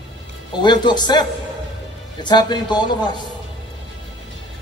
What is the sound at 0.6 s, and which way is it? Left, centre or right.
Speech, centre.